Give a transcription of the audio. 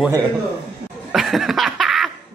Bueno.